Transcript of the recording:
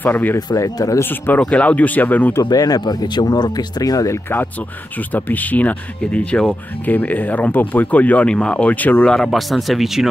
Farvi riflettere. Adesso spero che l'audio sia venuto bene, perché c'è un'orchestrina del cazzo su sta piscina che dicevo che rompe un po' i coglioni, ma ho il cellulare abbastanza vicino.